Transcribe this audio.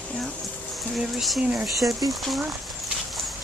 Yep. Have you ever seen our shed before?